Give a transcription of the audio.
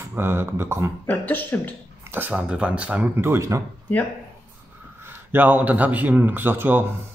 bekommen. Ja, das stimmt. Wir waren 2 Minuten durch, ne? Ja. Ja, und dann habe ich ihm gesagt, ja,